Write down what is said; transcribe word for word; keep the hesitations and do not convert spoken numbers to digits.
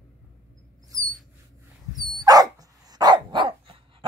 (no speech)